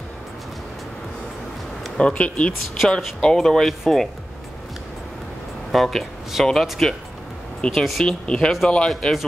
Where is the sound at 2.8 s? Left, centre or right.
Centre.